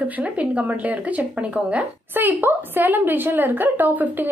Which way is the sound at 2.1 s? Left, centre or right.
Right.